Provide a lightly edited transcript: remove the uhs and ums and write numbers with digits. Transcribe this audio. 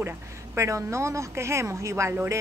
Pero no nos quejemos y valoremos.